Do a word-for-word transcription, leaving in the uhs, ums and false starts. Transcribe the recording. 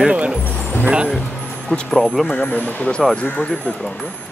मेरे कुछ प्रॉब्लम है क्या? मैं मैं कुछ ऐसा अजीब अजीब दिख रहा हूँ क्या?